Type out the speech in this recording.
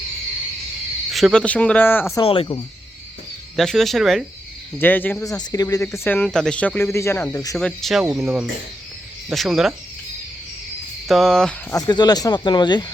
সুপ্রিয় দর্শক বন্ধুরা, আসসালামু আলাইকুম। দেশ দেশের বাইরে যে যেখান থেকে আজকের ভিডিও দেখতেছেন তাদের সকলের প্রতি জানাই আন্তরিক শুভেচ্ছা ও অভিনন্দন। দর্শক বন্ধুরা, তো আজকে চলে আসলাম আপনার মাঝে।